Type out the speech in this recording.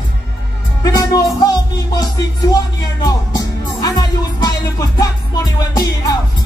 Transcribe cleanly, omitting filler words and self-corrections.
Me don't know how me must 6 1 year now. And I use my little tax money when me have.